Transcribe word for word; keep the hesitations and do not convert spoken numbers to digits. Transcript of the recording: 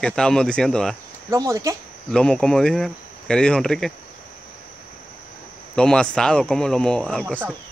¿Qué estábamos diciendo, va? ¿Lomo de qué? Lomo, ¿cómo dije? ¿Qué dijo Enrique? Lomo asado, ¿cómo lomo? Lomo algo así.